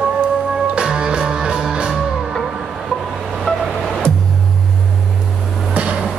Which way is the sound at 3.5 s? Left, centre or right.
Left.